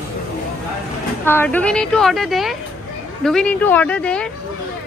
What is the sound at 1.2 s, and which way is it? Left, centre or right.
Speech, centre.